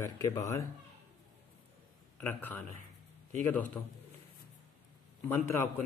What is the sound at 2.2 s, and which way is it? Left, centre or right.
Speech, centre.